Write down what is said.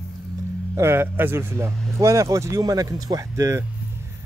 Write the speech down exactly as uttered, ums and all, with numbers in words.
آه، ازول فلا اخوانا اخواتي، اليوم أنا كنت في واحد.